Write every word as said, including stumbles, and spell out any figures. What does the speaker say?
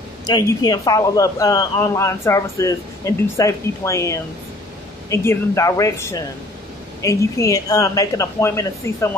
And you can't follow up uh, online services and do safety plans and give them direction. And you can't uh, make an appointment and see someone.